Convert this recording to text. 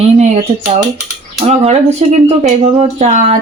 মিহিন হয়ে গেছে চাউল। আমরা ঘরে বসে কিন্তু এইভাবে চা।